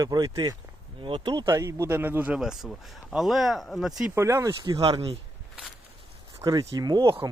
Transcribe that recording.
Пройти отрута, і буде не дуже весело. Але на цій поляночці гарній, вкритій мохом,